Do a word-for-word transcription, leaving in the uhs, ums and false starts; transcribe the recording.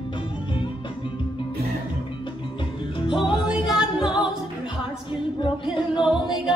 Only God knows if your heart's been broken. Only God.